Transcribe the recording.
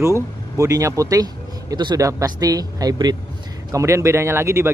Bodinya putih, itu sudah pasti hybrid. Kemudian bedanya lagi di